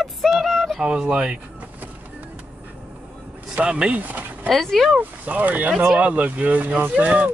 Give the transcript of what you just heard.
Seated. I was like, it's not me. It's you. Sorry, I know I look good, you know what I'm saying?